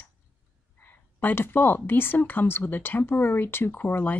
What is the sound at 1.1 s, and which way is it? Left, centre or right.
A woman's voice, left.